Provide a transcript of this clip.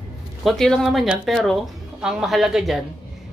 Konti lang naman yan, pero ang mahalaga dyan,